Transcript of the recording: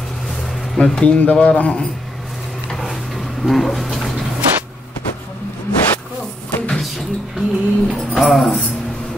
मैं 3 दबा रहा हूँ। हाँ।